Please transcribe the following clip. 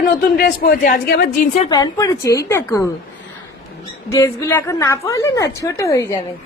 নতুন ড্রেস পরেছে, আজকে আবার জিন্সের প্যান্ট পরেছে। এই দেখো, ড্রেসগুলো এখন না পরলে না ছোট হয়ে যাবে।